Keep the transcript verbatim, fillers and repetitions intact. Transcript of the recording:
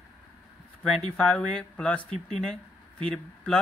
twenty five a plus fifteen a फिर plus.